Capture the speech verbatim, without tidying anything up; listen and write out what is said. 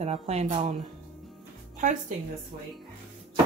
That I planned on posting this week.